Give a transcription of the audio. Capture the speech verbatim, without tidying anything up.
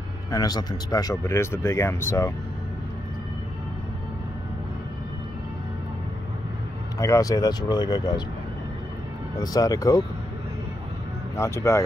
I know it's nothing special, but it is the Big M, so I gotta say that's really good, guys. With a side of Coke, not too bad.